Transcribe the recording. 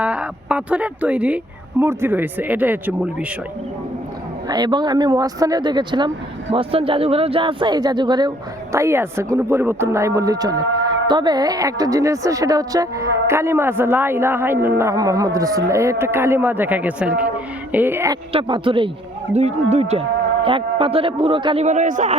পাথরের তৈরি মূর্তি রয়েছে। এটাই হচ্ছে মূল বিষয়। এবং আমি মহাস্থানেও দেখেছিলাম, মহাস্থান জাদুঘরেও যা আছে এই জাদুঘরেও তাই আছে, কোনো পরিবর্তন নাই বললেই চলে। তবে একটা জিনিস আছে, সেটা হচ্ছে কালিমা আছে, লা ইলাহা ইল্লাল্লাহ মুহাম্মাদুর রাসূলুল্লাহ, এই একটা কালিমা দেখা গেছে আর কি। এই একটা পাথরেই দুইটা, এক পাথরে পুরো কালিমা রয়েছে।